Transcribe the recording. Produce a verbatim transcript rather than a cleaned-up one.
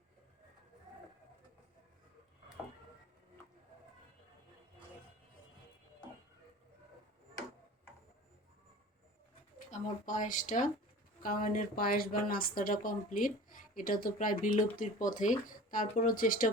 আমার পায়েসটা, কাওয়ানের পায়েস বা নাস্তাটা কমপ্লিট। এটা তো প্রায় বিলুপ্তির পথেই, তারপরও চেষ্টা।